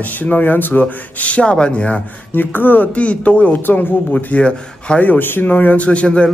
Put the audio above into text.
新能源车下半年你各地都有政府补贴，还有新能源车现在。